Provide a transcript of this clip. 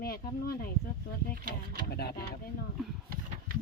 แม่คำนวณให้สดๆเลยค่ะ ขอกระดาษหน่อยครับ ได้น้อง